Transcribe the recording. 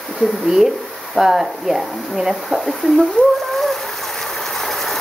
which is weird. But yeah, I'm going to put this in the water.